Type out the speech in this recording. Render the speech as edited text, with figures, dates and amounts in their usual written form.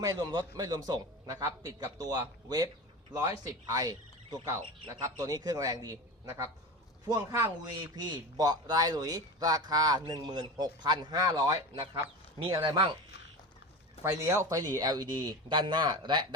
ไม่รวมรถไม่รวมส่งนะครับ ติดกับตัวเวฟ 110i ตัวเก่านะครับ ตัวนี้เครื่องแรงดีนะครับ พ่วงข้าง VP เบาะลายหลุยราคา 16,500 นะครับ มีอะไรมั่ง ไฟเลี้ยว ไฟหรี่ LED ด้านหน้าและ